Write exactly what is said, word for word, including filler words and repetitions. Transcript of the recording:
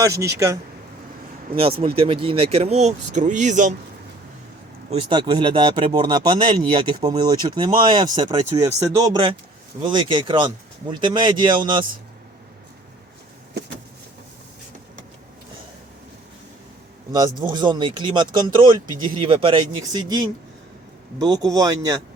Багажничка. У нас мультимедійне кермо з круїзом. Ось так виглядає приборна панель, ніяких помилочок немає, все працює, все добре. Великий екран мультимедіа у нас. У нас двохзонний клімат-контроль, підігріви передніх сидінь, блокування.